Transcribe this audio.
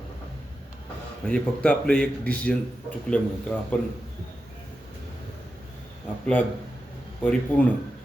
म्हणजे फक्त आपलं एक डिसिजन चुकल्यामुळे किंवा आपण आपला परिपूर्ण.